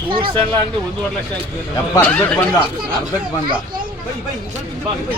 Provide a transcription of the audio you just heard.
Fruits ಎಲ್ಲ ಅಂಗಡಿ 1.5 ಲಕ್ಷ ಆಯ್ತು. ಯಪ್ಪ, ಅರ್ಧಕ್ಕೆ ಬಂದ, ಅರ್ಧಕ್ಕೆ ಬಂದ.